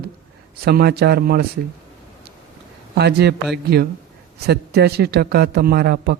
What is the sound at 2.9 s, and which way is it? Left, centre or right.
A man's voice, right.